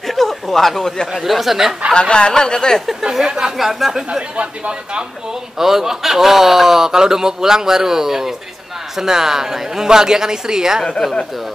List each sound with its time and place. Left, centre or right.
0.0 s a sound: centre
1.1 s speech: centre
2.0 s speech: left
3.0 s speech: centre
3.5 s speech: centre
4.4 s speech: right
5.6 s a man's voice: centre